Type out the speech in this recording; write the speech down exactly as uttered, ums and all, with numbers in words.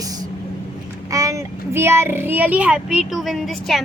And we are really happy to win this championship.